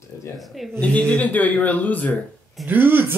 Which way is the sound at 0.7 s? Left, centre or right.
Left.